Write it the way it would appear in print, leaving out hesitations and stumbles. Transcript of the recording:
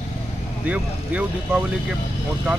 देव दीपावली के।